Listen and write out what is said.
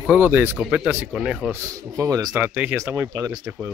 Juego de escopetas y conejos, un juego de estrategia, está muy padre este juego.